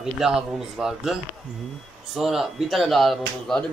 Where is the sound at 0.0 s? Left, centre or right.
Centre.